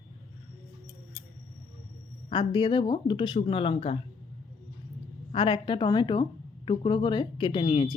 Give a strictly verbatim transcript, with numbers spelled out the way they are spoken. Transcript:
আর দিয়ে দেবো দুটো শুকনো লঙ্কা আর একটা টমেটো টুকরো করে কেটে নিয়েছি।